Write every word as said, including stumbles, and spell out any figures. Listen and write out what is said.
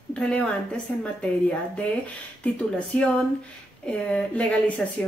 Relevantes en materia de titulación, eh, legalización.